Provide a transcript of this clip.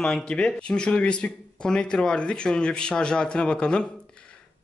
Gibi. Şimdi şurada USB connector var dedik. Şöyle önce bir şarj aletine bakalım.